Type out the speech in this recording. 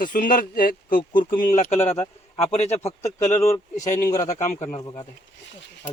सुंदर कुरकुमिंगला कलर. आता आपण याच्या फक्त कलरवर, शायनिंगवर आता काम करणार. बघा आता.